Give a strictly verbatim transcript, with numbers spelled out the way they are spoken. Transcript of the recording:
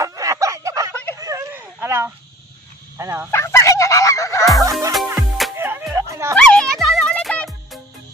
Ano? Ano? Saksakin niyo na lang ako! Ano? Ay, ano, ano ulit?